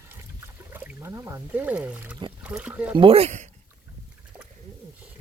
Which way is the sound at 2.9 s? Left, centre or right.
Right.